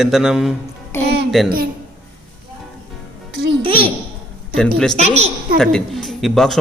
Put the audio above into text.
ఎంతనం? 10. 10. 3. 10 + 3 13. ఈ బాక్స్.